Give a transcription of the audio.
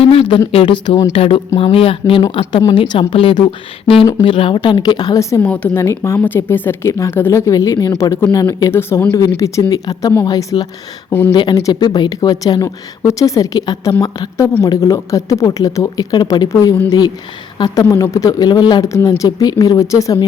జనార్దన్ ఏడుస్తూ ఉంటాడు. మామయ్య, నేను అత్తమ్మని చంపలేదు. నేను మీరు రావటానికి ఆలస్యం అవుతుందని మామ చెప్పేసరికి నా గదిలోకి వెళ్ళి నేను పడుకున్నాను. ఏదో సౌండ్ వినిపించింది, అత్తమ్మ వాయిస్లా ఉందే అని చెప్పి బయటకు వచ్చాను. వచ్చేసరికి అత్తమ్మ రక్తపు మడుగులో కత్తిపోట్లతో ఇక్కడ పడిపోయి ఉంది. అత్తమ్మ నొప్పితో విలవిల్లాడుతుందని చెప్పి మీరు వచ్చే సమయం.